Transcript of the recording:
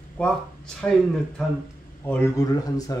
꽉 차 있는 듯한 얼굴을 한 사람.